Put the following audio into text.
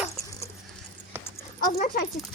Oznaczajcie.